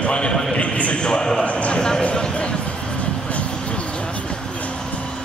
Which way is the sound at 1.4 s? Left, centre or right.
Left.